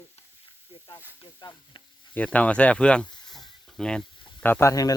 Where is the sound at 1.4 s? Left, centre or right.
Left.